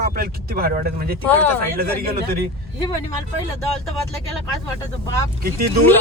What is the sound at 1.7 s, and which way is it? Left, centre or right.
Speech, right.